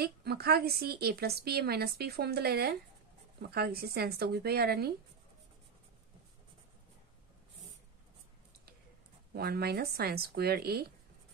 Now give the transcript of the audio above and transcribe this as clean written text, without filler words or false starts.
ꯃꯈꯥꯒꯤꯁꯤ a plus b, a minus b ꯐꯣꯝꯗ ꯂꯩꯔꯦ. ꯃꯈꯥꯒꯤꯁꯤ ꯆꯦꯟꯖ ꯇꯧꯕꯤꯕ ꯌꯥꯔꯅꯤ. 1 minus sin square a.